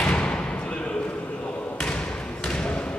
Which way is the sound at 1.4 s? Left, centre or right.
Left.